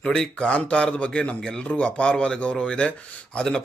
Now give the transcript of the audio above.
ನೋಡಿ, ಕಾಂತಾರದ ಬಗ್ಗೆ ನಮಗೆಲ್ಲರಿಗೂ ಅಪಾರವಾದ ಗೌರವ ಇದೆ. ಅದನ್ನು.